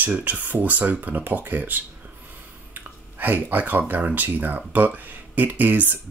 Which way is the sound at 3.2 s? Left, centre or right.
Right.